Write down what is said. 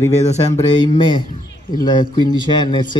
Rivedo sempre in me il quindicenne, il